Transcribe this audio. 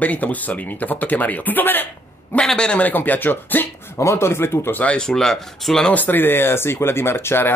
Benito Mussolini, ti ho fatto chiamare io. Tutto bene? Bene, bene, me ne compiaccio. Sì, ho molto riflettuto, sai, sulla nostra idea, sì, quella di marciare.